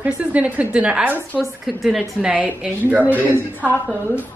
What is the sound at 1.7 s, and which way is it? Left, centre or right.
Speech, centre.